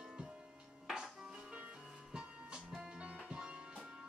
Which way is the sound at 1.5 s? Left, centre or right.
Right.